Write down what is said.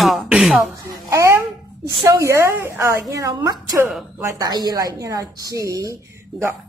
So, em so dễ mắc thừa là tại vì là chị got.